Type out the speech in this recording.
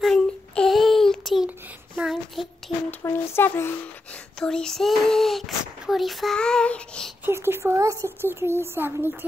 9, 18, 9, 18, 27, 36, 45, 54, 63, 72.